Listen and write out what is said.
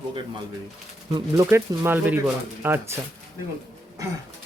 Brocade mulberry. Brocade mulberry বলা। Mulberry, হ্যাঁ। আচ্ছা। দেখুন।